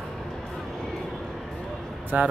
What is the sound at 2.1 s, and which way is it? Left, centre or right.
Speech, right.